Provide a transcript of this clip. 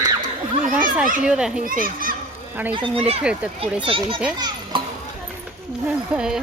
ही सायकलीवर आहे इथे आणि इथं मुले खेळतात पुढे सगळे इथे.